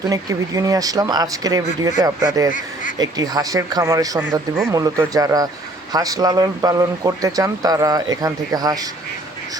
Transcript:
নতুন একটি ভিডিও নিয়ে আসলাম। আজকের এই ভিডিওতে আপনাদের একটি হাঁসের খামারের সন্ধান দিব। মূলত যারা হাঁস লালন পালন করতে চান তারা এখান থেকে হাঁস।